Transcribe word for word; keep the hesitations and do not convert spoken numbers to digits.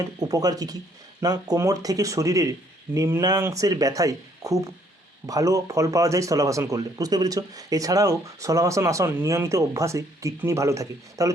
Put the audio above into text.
উপকার কী কী? না, কোমর থেকে শরীরের নিম্নাংশের ব্যথায় খুব ভালো ফল পাওয়া যায় শলভাসন করলে, বুঝতে পেরেছো? এছাড়াও শলভাসন আসন নিয়মিত অভ্যাসে কিডনি ভালো থাকে। তাহলে।